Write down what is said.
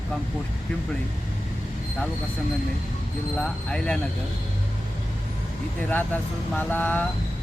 मुक्काम पोस्ट पिंपळे, तालुका संगमनेर, जिल्हा अहिल्यानगर इथे राहत असून मला.